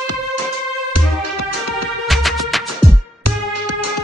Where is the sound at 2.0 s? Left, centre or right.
Centre.